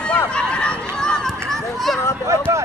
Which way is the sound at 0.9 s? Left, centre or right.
Centre.